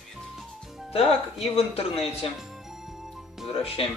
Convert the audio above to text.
Так и в интернете. Возвращаемся.